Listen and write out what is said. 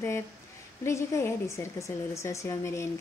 Boleh juga ya di-share ke seluruh sosial media.